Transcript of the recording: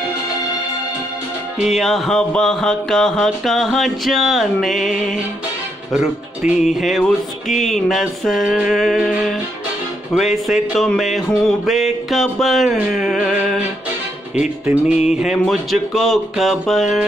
यहाँ वहाँ कहाँ कहाँ जाने रुकती है उसकी नजर। वैसे तो मैं हूँ बेखबर, इतनी है मुझको खबर।